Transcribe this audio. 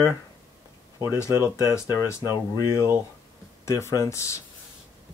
For this little test there is no real difference.